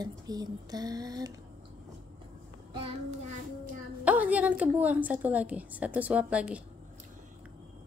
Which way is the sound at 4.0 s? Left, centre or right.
Centre.